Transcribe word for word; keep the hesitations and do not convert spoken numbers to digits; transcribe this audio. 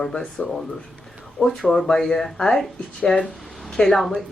Çorbası olur. O çorbayı her içen kelamı.